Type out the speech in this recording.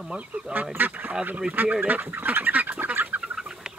A month ago, I just haven't repaired it.